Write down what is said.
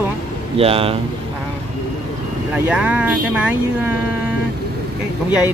Dạ. Là giá cái máy với cái con dây.